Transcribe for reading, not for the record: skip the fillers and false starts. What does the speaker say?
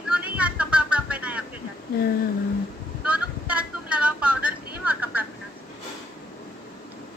इन्होंने ही आज कपड़ा उपड़ा पहनाया फिर जाके। हाँ। दोनों को आज तुम लगाओ पाउडर क्रीम और कपड़ा पहना।